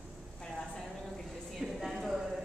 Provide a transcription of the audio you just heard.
Para basarme en lo que el presidente tanto.